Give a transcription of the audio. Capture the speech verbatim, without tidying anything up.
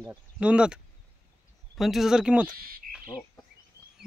दोन दात. पंचवीस हजार किंमत. हो.